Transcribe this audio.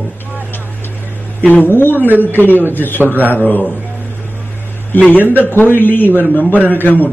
இல்ல ஊர் நெருக்கடியை வச்சு சொல்றாரோ, இல்ல எந்த கோயிலையும் இவர் மெம்பர் இருக்காம.